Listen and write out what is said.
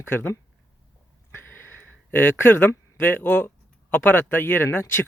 Kırdım. Kırdım ve o aparat da yerinden çıktı.